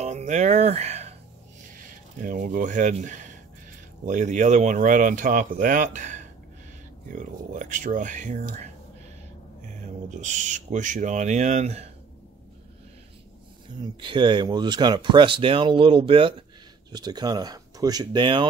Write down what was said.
On there, and we'll go ahead and lay the other one right on top of that. Give it a little extra here, and we'll just squish it on in. Okay, and we'll just kind of press down a little bit just to kind of push it down.